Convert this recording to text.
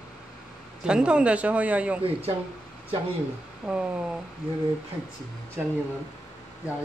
疼痛的时候要用。对，僵硬了。哦。有点太紧了，僵硬了，压。